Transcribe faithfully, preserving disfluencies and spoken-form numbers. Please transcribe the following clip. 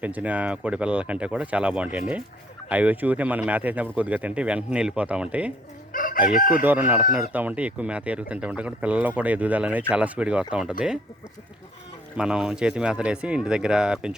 పెంచిన కోడి పిల్లల కంటే కూడా చాలా బాగుంటాయండి. అవి వచ్చి ఊరికే మనం మేత వేసినప్పుడు కొద్దిగా తింటే వెంటనే వెళ్ళిపోతూ ఉంటాయి. అవి ఎక్కువ దూరం నడక నడుస్తూ ఉంటే, ఎక్కువ మేత ఎరుగుతుంటే ఉంటే కూడా పిల్లల్లో కూడా ఎదుగుదల అనేది చాలా స్పీడ్గా వస్తూ ఉంటుంది. మనం చేతి మేతలు వేసి ఇంటి దగ్గర పెంచు.